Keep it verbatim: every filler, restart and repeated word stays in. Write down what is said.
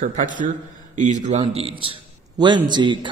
Capacitor is grounded. When the